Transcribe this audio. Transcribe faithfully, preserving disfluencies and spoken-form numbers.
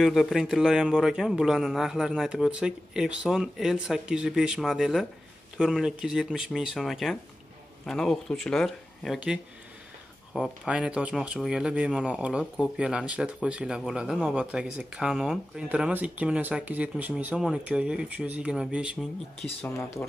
Bu yerda printerlar ham bor ekan. Bularni narxlarini aytib o'tsak, Epson L sakkiz yuz besh modeli to'rt million ikki yuz yetmish ming so'm ekan. Mana o'qituvchilar yoki hop, Paynet ochmoqchi bo'lganlar bemalol olib, kopiyalarni ishlatib qo'ysanglar bo'ladi. Navbatdagisi Canon printerimiz ikki million sakkiz yuz yetmish ming so'm, o'n ikki oyga uch yuz yigirma besh ming ikki yuz so'mdan to'g'ri.